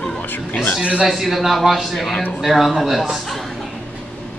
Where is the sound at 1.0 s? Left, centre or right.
Centre.